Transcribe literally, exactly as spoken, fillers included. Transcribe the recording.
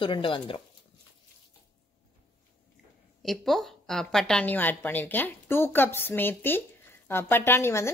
சுருண்டு வந்துடும். இப்போது பட்டாணியும் ஆட் பண்ணியிருக்கேன். டூ கப்ஸ் மேத்தி, பட்டாணி வந்து.